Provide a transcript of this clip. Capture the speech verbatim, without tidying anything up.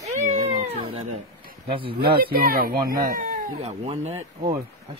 Yeah, they're gonna tear that up. That's his nuts. He only got one nut. He got one nut? Oh, I.